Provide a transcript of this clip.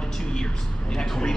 To 2 years. You'd have to